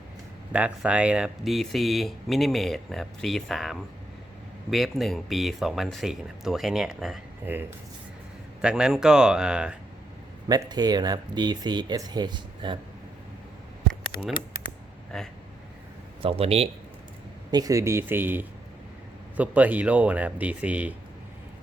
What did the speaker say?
Darkseid นะครับ DC Minimate นะครับ C3 Wave 1 ปี 2004 นะครับ ตัวแค่เนี้ยนะเออจากนั้นก็Mattel นะครับ DCSH นะครับ ตรงนั้นนะสองตัวนี้ นี่คือ DC Super Hero นะครับ DC.